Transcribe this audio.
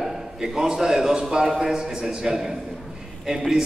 que consta de dos partes esencialmente. En